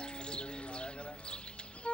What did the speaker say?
کدی کدی بنا لیا کر۔